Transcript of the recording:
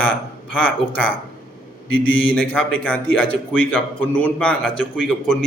พลาดโอกาส ดีๆนะครับ ในการที่อาจจะคุยกับคนนู้นบ้าง อาจจะคุยกับคน